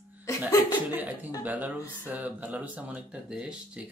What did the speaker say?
না, actually I think Belarus এমন একটা দেশ।